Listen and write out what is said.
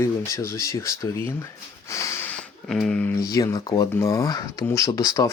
Дивимося з усіх сторін. Є накладна, тому що доставка.